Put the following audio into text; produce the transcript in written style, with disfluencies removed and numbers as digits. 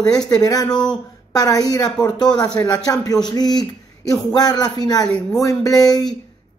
De este verano para ir a por todas en la Champions League y jugar la final en Wembley.